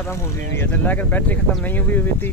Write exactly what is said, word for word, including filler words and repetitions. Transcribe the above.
ख़त्म हुई हुई है, लेकिन बैटरी ख़त्म नहीं हुई हुई थी।